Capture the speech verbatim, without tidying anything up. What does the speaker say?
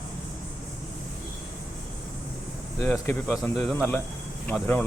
ഇത് S K P Basant. ഇത് നല്ല മധുരമുള്ള.